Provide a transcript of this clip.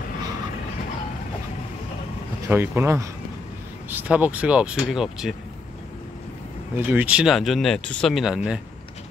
저기 있구나. 스타벅스가 없을 리가 없지. 근데 좀 위치는 안 좋네. 투썸이 낫네.